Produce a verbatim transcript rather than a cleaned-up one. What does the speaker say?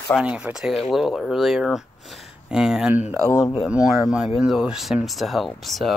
Finding if I take it a little earlier and a little bit more of my benzo seems to help, so.